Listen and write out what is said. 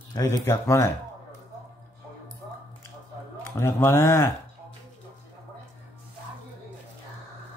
야, 이 새끼야, 그만해. 아니야, 그만해.